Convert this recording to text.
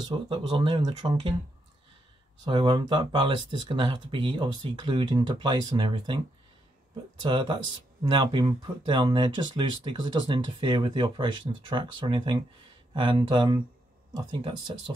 That was on there in the trunking. So that ballast is going to have to be obviously glued into place and everything. But that's now been put down there just loosely because it doesn't interfere with the operation of the tracks or anything. And I think that sets off.